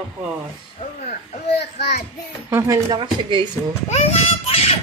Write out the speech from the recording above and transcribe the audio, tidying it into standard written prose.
Lakas. Ang lakas siya, guys, oh.